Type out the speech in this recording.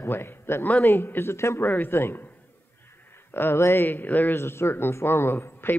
Way, that money is a temporary thing. There is a certain form of paper.